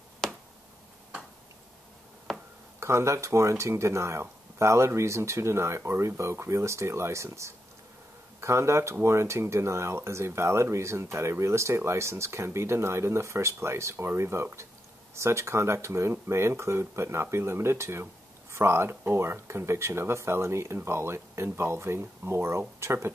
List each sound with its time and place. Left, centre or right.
0.2 s finger snapping: centre
2.3 s a sound: centre
2.8 s speech: right